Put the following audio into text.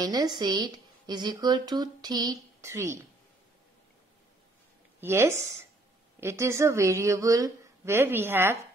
Minus 8 is equal to T3. Yes, it is a variable where we have